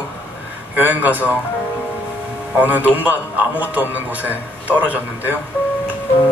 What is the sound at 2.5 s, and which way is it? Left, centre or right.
Speech, right.